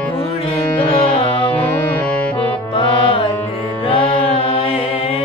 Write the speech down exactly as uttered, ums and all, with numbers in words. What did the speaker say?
गुण गाओ गोपाल राय।